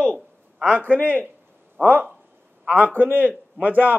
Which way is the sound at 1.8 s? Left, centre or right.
Right.